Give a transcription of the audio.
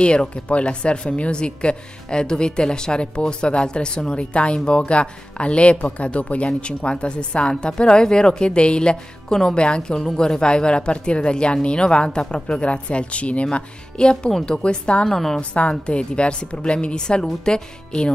Vero che poi la surf music dovette lasciare posto ad altre sonorità in voga all'epoca, dopo gli anni 50-60, però è vero che Dale conobbe anche un lungo revival a partire dagli anni 90 proprio grazie al cinema. E appunto quest'anno, nonostante diversi problemi di salute e